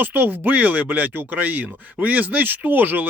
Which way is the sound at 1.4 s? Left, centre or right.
Right.